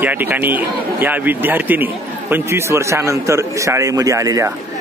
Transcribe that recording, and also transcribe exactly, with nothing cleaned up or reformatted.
या ठिकाणी या विद्यार्थिनी पंचवीस वर्षानंतर शाळेमध्ये आलेल्या.